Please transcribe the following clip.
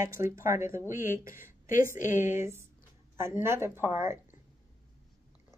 Actually part of the wig. This is another part.